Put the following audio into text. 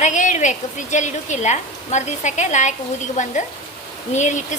ಹೊರಗೆ ಇಡಬೇಕು, ಫ್ರಿಜ್ಜಲ್ಲಿ ಇಡೋಕ್ಕಿಲ್ಲ. ಮರುದಿವ್ಸಕ್ಕೆ ಲಾಯಕ್ ಊದಿಗೆ ಬಂದು ನೀರು ಹಿಟ್ಟು.